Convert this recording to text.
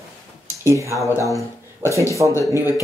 Hier gaan we dan. Wat vind je van de nieuwe